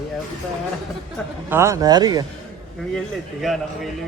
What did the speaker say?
ಹಾ, ನಾ ಯಾರಿಗೆ? ನಿಮಗೆ ಎಲ್ಲಿ ಈಗ ನಮ್ಗೆ ಇಲ್ಲಿ.